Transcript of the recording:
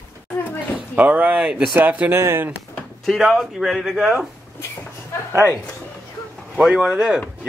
All right, this afternoon. T-Dog, you ready to go? Hey, what do you want to do?